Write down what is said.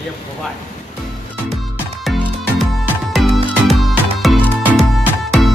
也不坏。